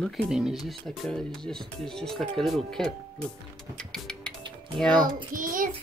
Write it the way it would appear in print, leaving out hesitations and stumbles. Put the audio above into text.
Look at him, he's just like a little cat. Look. Yeah. Well, he is.